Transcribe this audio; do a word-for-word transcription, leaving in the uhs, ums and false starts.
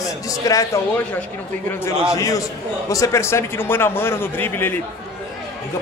Discreta hoje, acho que não tem grandes elogios. Você percebe que no mano a mano, no drible, ele